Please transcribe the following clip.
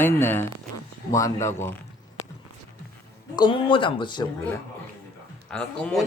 있네. 뭐 한다고? 검은 모자 한번 씌워볼래? 아까 검은 모자.